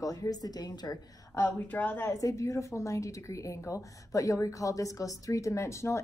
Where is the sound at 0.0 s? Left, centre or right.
Left.